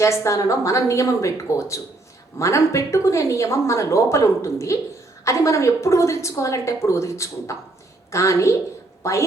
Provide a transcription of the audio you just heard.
చేస్తాననో మనం నియమం పెట్టుకోవచ్చు. మనం పెట్టుకునే నియమం మన లోపల ఉంటుంది. అది మనం ఎప్పుడు వదిలించుకోవాలంటే ఎప్పుడు వదిలించుకుంటాం. కానీ పై